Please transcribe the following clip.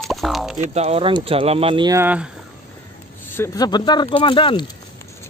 Kita orang Jalamania. Sebentar, Komandan.